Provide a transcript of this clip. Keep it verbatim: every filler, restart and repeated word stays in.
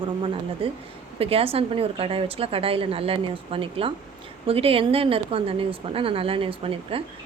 ரொம்ப நல்லது. இப்போ கேஸ் ஆன் பண்ணி ஒரு கடாய் வச்சுக்கலாம். கடாயில் நல்லெண்ணெய் யூஸ் பண்ணிக்கலாம். உங்கள்கிட்ட எந்த எண்ணெய் இருக்கோ அந்த எண்ணெய் யூஸ் பண்ணால், நான் நல்லெண்ணெய் யூஸ் பண்ணியிருக்கேன்.